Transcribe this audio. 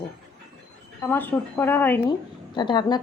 আমার শ্যুট করা হয়নি, তা ঢাকনা।